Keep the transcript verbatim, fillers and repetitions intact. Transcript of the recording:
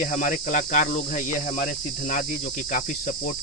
ये हमारे कलाकार लोग हैं, ये हमारे सिद्धनाथ जी जो कि काफ़ी सपोर्ट।